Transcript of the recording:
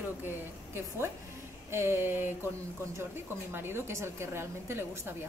Creo que fue con Jordi, con mi marido, que es el que realmente le gusta viajar.